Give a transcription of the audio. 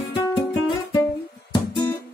(no speech)